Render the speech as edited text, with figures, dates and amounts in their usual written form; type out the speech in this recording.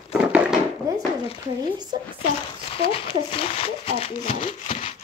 This was a pretty successful Christmas for everyone.